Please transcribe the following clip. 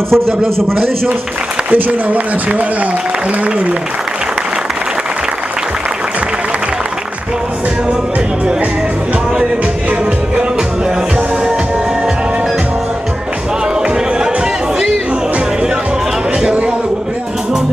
Un fuerte aplauso para ellos. Ellos nos van a llevar a la gloria. Qué regalo cumpleaños.